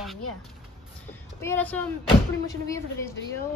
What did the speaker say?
Yeah. But yeah, that's pretty much gonna be it for today's video.